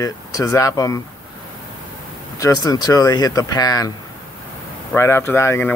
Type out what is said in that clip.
To zap them just until they hit the pan. Right after that, you're gonna